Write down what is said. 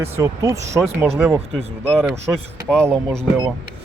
Десь отут щось, можливо, хтось вдарив, щось впало, можливо.